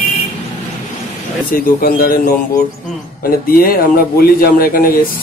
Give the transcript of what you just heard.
সেই দোকানদারের নম্বর মানে দিয়ে আমরা বলি যে আমরা এখানে এসেছি।